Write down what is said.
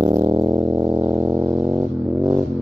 (no speech)